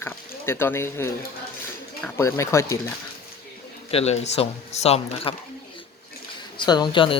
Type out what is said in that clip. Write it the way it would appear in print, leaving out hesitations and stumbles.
ครับ แต่ตอนนี้คือ เปิดไม่ค่อยติดแล้ว ก็เลยส่งซ่อมนะครับ ส่วนวงจรอื่น